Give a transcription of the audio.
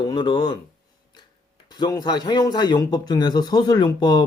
오늘은 부정사 형용사 용법 중에서 서술용법.